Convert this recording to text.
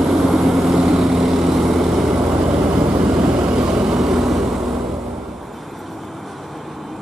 (no speech)